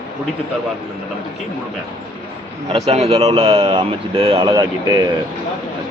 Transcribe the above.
முடித்து தருவார்கள் என்ற நம்பிக்கை முழுமையாக. அரசாங்க செலவில் அமைச்சிட்டு அழகாக்கிட்டு.